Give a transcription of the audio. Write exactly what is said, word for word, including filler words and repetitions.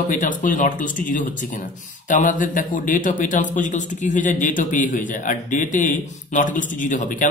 Of A transpose not equals to zero হচ্ছে কিনা। তো আমাদের দেখো, det of A transpose equals to কি হয়ে যায়? ডেট অফ এ হয়ে যায়। আর det A not equals to zero হবে কেন?